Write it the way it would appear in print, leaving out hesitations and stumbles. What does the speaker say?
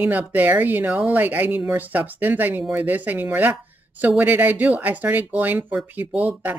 up there, you know, like I need more substance. I need more this. I need more that. So what did I do? I started going for people that